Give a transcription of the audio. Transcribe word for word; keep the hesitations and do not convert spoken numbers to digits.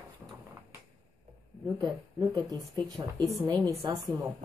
Look at look at this picture. Its name is Asimo.